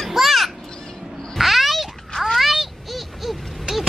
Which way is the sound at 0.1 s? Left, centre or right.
Centre.